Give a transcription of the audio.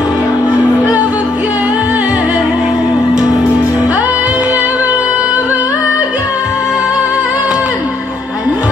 Love again. I never love again. I